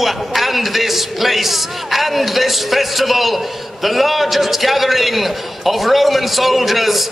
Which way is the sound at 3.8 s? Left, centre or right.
Centre.